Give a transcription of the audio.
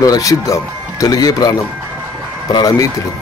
రక్షిద్దాం. తెలుగే ప్రాణం, ప్రాణమే తెలుగు.